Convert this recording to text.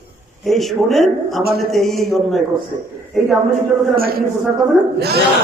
এই শোনেন, আমার নেতা এই এই অন্যায় করছে, এই যে আওয়ামী লীগের লোকেরা মাইকিং প্রচার করবে না?